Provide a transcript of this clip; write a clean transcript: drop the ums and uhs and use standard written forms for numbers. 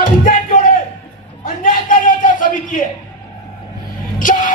વિદ્યાર્થીઓને અન્યાય કર્યો છે સમિતિએ. 4.